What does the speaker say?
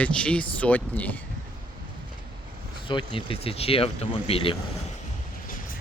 Тисячі, сотні, сотні тисячі автомобілів.